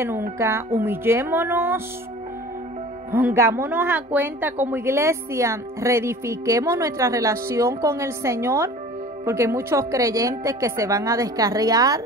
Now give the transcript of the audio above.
Nunca, humillémonos, pongámonos a cuenta como iglesia, reedifiquemos nuestra relación con el Señor, porque hay muchos creyentes que se van a descarriar.